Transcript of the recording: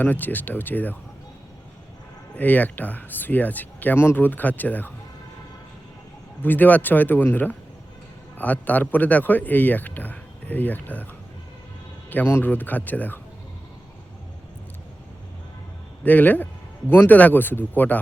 চেষ্টা করছে। এই দেখো, এই একটা শুয়ে আছে, কেমন রোদ খাচ্ছে দেখো, বুঝতে পারছো হয়তো বন্ধুরা। আর তারপরে দেখো এই একটা দেখো কেমন রোদ খাচ্ছে দেখো। দেখলে গুনতে থাকো শুধু কটা।